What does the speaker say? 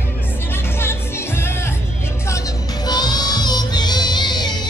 Said I can't see her because of COVID.